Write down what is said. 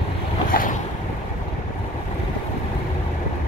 (no speech)